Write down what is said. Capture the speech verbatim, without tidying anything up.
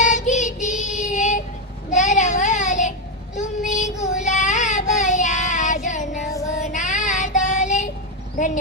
किती हे दरवले, तुम्ही गुलाब या जनवनातले. धन्यवाद.